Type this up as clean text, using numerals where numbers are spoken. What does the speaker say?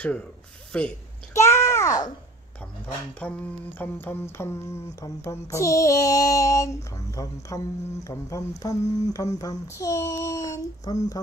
2, 3, Go! Pum pum pum pum pum pum pum pum pum. Kin. Pum pum pum pum pum pum pum pum. Kin. Pum pum.